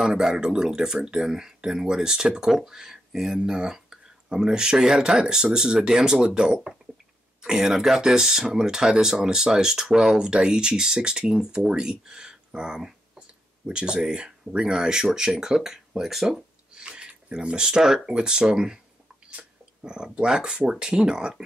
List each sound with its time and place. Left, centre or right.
0.0 s speech: centre
16.7 s a sound: centre
17.8 s speech: centre